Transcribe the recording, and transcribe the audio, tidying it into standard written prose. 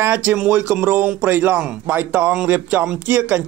ជាមួយគម្រោងព្រៃឡង់បៃតងរៀបចំជាកញ្